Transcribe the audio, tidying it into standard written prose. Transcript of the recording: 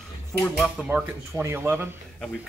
Ford left the market in 2011, and we've